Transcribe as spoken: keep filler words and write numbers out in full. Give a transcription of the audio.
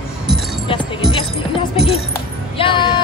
Yes, Piggy. Yes, Piggy. Yes, Piggy. Yes!